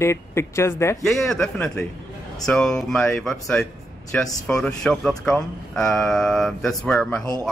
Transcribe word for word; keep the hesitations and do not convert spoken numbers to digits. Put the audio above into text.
Pictures there? Yeah, yeah, definitely. So my website, chess photoshop dot com, uh, that's where my whole